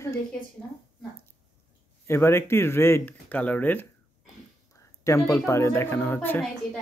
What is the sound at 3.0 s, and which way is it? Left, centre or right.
Speech, centre.